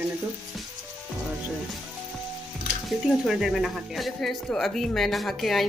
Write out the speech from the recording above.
रहने दो और मिलती हूँ थोड़ी देर में नहा के। हेलो फ्रेंड्स, तो अभी मैं नहा के आई।